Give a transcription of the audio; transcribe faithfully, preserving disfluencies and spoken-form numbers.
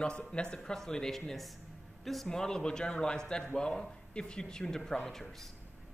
Nested cross-validation is this model will generalize that well if you tune the parameters.